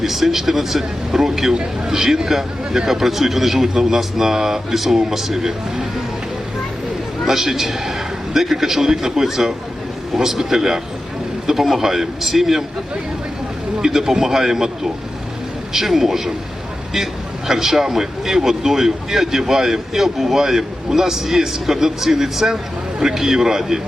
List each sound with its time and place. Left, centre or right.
0.0 s a man's voice: centre
7.3 s a man's voice: centre
14.1 s a man's voice: centre
15.7 s speech: centre
17.5 s speech: centre